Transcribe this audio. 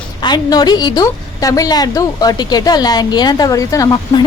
And ನೋಡಿ, ಇದು ತಮಿಳ್ನಾಡ್ದು ticket. ಅಲ್ಲಿ ನಂಗೆ ಏನಂತ ಬರ್ದಿತ್ತು ನಮ್ಮ ಅಪ್ಪನೇ.